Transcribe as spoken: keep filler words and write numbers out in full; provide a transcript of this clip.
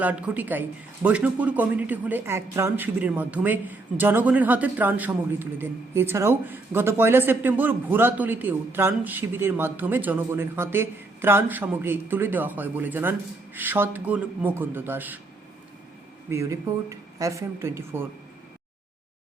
আট ঘটিকায় বৈষ্ণবপুর কমিউনিটি হলে এক ত্রাণ শিবিরের মাধ্যমে জনগণের হাতে ত্রাণ সামগ্রী তুলে দেন। এছাড়াও গত পয়লা সেপ্টেম্বর ভোরাতলিতেও ত্রাণ শিবিরের মাধ্যমে জনগণের হাতে ত্রাণ সামগ্রী তুলে দেওয়া হয় বলে জানান সদ্গুণ Mukunda Das. Bureau report, F M twenty four.